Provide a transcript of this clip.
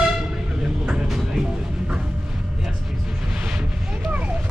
E ha speso 100.